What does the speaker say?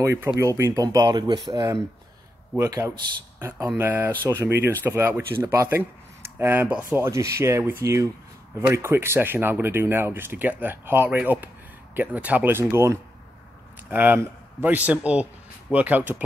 You've probably all been bombarded with workouts on social media and stuff like that, which isn't a bad thing. But I thought I'd just share with you a very quick session I'm going to do now, just to get the heart rate up, get the metabolism going. Very simple workout to